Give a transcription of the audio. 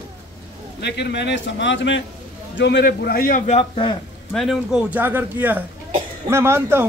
लेकिन मैंने समाज में जो मेरे बुराइयां व्याप्त हैं, मैंने उनको उजागर किया है। मैं मानता हूँ।